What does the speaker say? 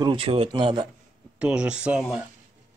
Вкручивать надо то же самое.